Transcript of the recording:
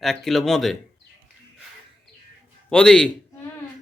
1 kilo বোঁদে। বৌদি।